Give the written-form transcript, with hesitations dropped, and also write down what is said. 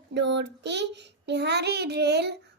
દોડતી નિહારી રેલ.